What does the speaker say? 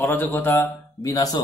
অরাজকতা বিনাশ।